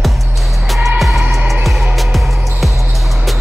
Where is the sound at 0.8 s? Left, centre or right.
Centre.